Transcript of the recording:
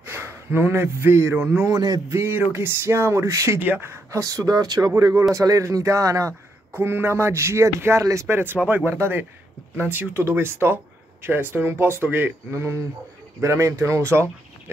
Non è vero, non è vero che siamo riusciti a sudarcela pure con la Salernitana, con una magia di Carles Perez. Ma poi guardate innanzitutto dove sto, cioè sto in un posto che veramente non lo so.